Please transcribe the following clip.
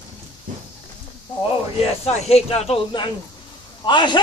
Oh, yes, I hate that old man. I hate.